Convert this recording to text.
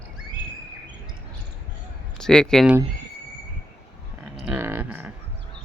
છે કે નહીં?